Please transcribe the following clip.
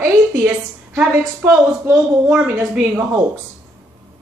Atheists have exposed global warming as being a hoax.